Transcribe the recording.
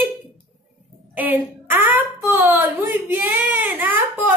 En apple. Muy bien, apple.